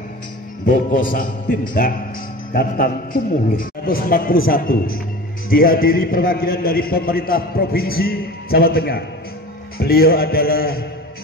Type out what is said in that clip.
Boko sak tindak datang tumulih 141 dihadiri perwakilan dari pemerintah Provinsi Jawa Tengah. Beliau adalah.